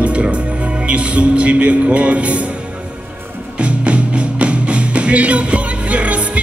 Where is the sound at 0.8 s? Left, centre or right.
Right.